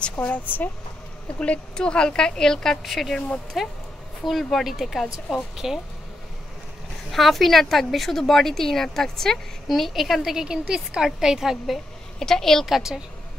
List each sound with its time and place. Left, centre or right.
0.2 s speech: left
1.4 s a woman's voice: centre
7.1 s speech: centre
12.2 s speech: centre
12.7 s a woman's voice: centre